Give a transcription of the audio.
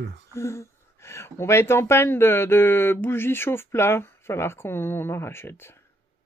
On va être en panne de bougies chauffe-plat. Il va falloir qu'on en rachète.